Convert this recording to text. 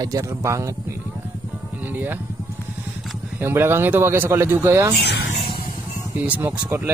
Ajar banget nih dia. Ini dia. Yang belakang itu pakai sekolah juga ya. Di smoke Scotland.